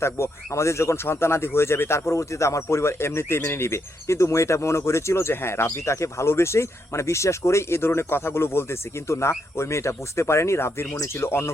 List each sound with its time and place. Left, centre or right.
0.0 s speech: left